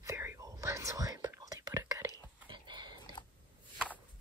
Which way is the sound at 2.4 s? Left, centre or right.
Centre.